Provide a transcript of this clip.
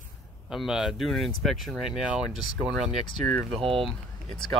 I'm doing an inspection right now and just going around the exterior of the home. It's got